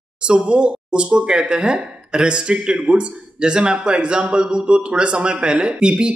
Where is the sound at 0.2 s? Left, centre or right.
Right.